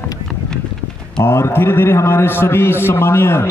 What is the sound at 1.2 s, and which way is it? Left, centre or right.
A man's voice, left.